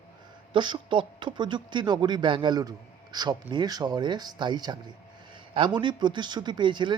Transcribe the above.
দর্শক, তথ্য প্রযুক্তি নগরী বেঙ্গালুরু, স্বপ্নের শহরে স্থায়ী চাকরি, এমনই প্রতিশ্রুতি পেয়েছিলেন।